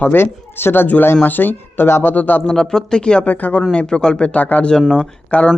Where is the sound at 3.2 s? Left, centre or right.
Left.